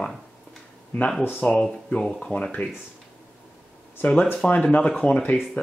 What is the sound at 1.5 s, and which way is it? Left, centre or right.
Speech, centre.